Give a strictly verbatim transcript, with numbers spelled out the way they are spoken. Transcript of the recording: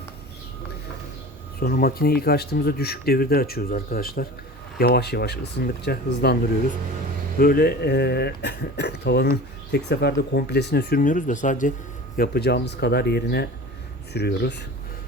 Sonra makineyi ilk açtığımızda düşük devirde açıyoruz arkadaşlar. Yavaş yavaş ısındıkça hızlandırıyoruz. Böyle e, tavanın tek seferde komplesine sürmüyoruz da sadece yapacağımız kadar yerine sürüyoruz.